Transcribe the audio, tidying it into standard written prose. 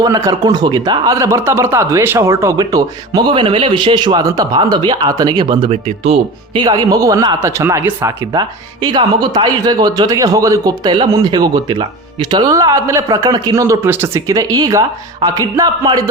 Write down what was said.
ಮಗುವನ್ನ ಕರ್ಕೊಂಡು ಹೋಗಿದ್ದ. ಆದ್ರೆ ಬರ್ತಾ ಬರ್ತಾ ಆ ದ್ವೇಷ ಹೊರಟೋಗ್ಬಿಟ್ಟು ಮಗುವಿನ ಮೇಲೆ ವಿಶೇಷವಾದಂಥ ಬಾಂಧವ್ಯ ಆತನಿಗೆ ಬಂದುಬಿಟ್ಟಿತ್ತು. ಹೀಗಾಗಿ ಮಗುವನ್ನ ಆತ ಚೆನ್ನಾಗಿ ಸಾಕಿದ್ದ. ಈಗ ಆ ಮಗು ತಾಯಿ ಜೊತೆಗೆ ಹೋಗೋದಕ್ಕೆ ಒಪ್ತಾ ಇಲ್ಲ, ಮುಂದೆ ಹೇಗೋ ಗೊತ್ತಿಲ್ಲ. ಇಷ್ಟೆಲ್ಲ ಆದ್ಮೇಲೆ ಪ್ರಕರಣಕ್ಕೆ ಇನ್ನೊಂದು ಟ್ವಿಸ್ಟ್ ಸಿಕ್ಕಿದೆ. ಈಗ ಆ ಕಿಡ್ನಾಪ್ ಮಾಡಿದ್ದ.